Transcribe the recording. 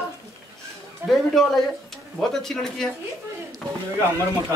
Baby doll है ये, बहुत अच्छी लड़की है। हमर।